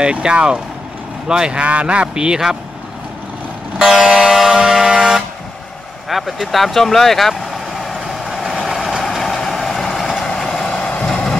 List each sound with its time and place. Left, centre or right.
0.0 s a man's voice: right
1.6 s a man's voice: right
3.7 s vehicle: centre
4.3 s a sound: centre
4.6 s air horn: centre
6.0 s vehicle: centre
9.1 s vehicle: centre